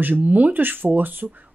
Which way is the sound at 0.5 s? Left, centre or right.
Right.